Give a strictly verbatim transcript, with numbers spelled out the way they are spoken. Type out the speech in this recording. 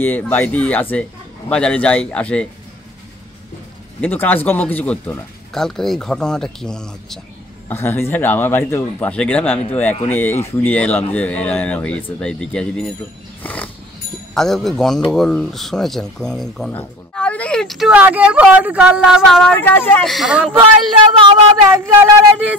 বাড়িতেই আসে, বাজারে যাই আসে, কিন্তু কাজকর্ম কিছু করতো না। কালকের এই ঘটনাটা কি মনে হচ্ছে? আমি স্যার আমার বাড়ি তো পাশের গ্রামে, আমি তো এখনই এই শুনিয়ে এলাম যে এরা এরা হয়ে গেছে, তাই দেখে আসি দিন একটু। আগে কি গন্ডগোল শুনেছেন কোনোদিন? গন্ডগোল? আমি তো একটু আগে ফোন করলাম আমার কাছে, বললো বাবা ব্যাঙ্গালোরে নিয়ে।